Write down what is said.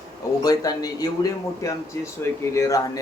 उभयतांनी एवढी मोठी आमची सोय केली राहण्या.